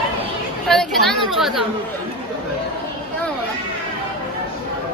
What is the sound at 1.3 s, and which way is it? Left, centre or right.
Chatter, centre.